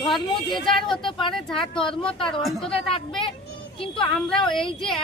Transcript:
ধর্ম যে যার হতে পারে, যার ধর্ম তার অন্তরে থাকবে, কিন্তু আমরা এই যে।